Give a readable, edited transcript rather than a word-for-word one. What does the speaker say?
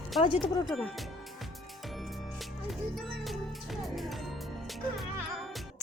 বাবা, জুতো পরে ওঠো না।